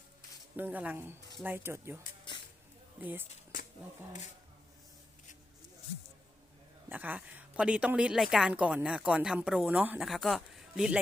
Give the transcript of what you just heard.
นุ่นกำลังไล่จดอยู่ list รายการ นะคะ พอดีต้อง list รายการก่อนนะก่อนทำโปรเนาะนะคะ ก็ list.